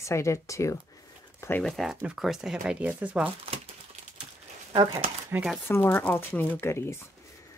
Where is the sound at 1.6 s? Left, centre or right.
Centre.